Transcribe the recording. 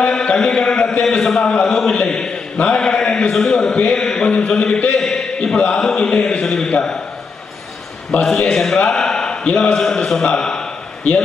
கல்வி கடன் ரத்து என்று சொன்னார்கள், அதுவும் இல்லை. நகைக்கடன் என்று சொல்லி ஒரு பேருக்கு கொஞ்சம் சொல்லிவிட்டு இப்பொழுது அதுவும் இல்லை என்று சொல்லிவிட்டார். பஸ்ஸிலே சென்றால் இலவசம் என்று சொன்னார்.